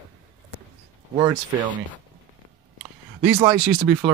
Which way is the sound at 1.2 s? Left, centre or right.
Centre.